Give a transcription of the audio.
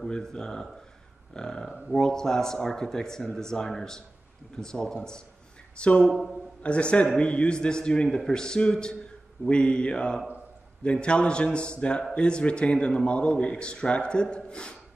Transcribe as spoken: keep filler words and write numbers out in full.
With uh, uh, world-class architects and designers and consultants. So, as I said, we use this during the pursuit. We, uh, the intelligence that is retained in the model, we extract it.